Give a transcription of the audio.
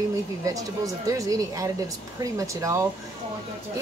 Leafy vegetables, if there's any additives pretty much at all,